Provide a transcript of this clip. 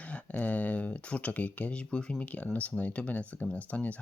Twórcze kiedyś były filmiki, ale one są na YouTube, na Instagramie, na stronie.